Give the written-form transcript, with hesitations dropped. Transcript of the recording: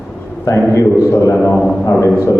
Thank you சொல்லணும் அப்படின்னு சொல்லி.